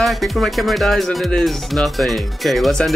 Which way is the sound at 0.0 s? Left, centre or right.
Centre.